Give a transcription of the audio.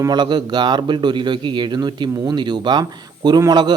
കുരുമുളക് ഗാർബിൾഡ് 1 കിലോയ്ക്ക് 703 രൂപ. കുരുമുളക്